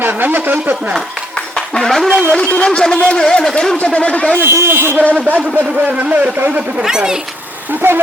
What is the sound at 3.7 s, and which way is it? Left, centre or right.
Speech, left.